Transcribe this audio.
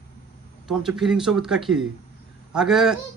तू आमच्या फिलिंग सोबत का खेळली अगं?